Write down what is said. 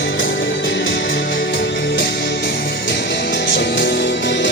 Чому?